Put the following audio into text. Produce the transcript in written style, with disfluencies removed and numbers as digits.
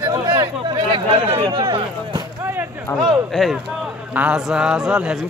Ey, azal hezim.